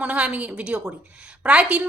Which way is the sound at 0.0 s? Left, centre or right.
Right.